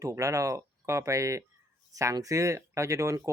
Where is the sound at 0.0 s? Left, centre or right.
Right.